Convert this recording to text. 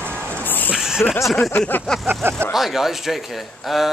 Hi guys, Jake here.